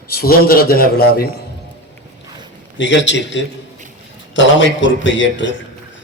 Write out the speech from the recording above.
சுதந்திர தின விழாவின் நிகழ்ச்சிக்கு தலைமை பொறுப்பை ஏற்று.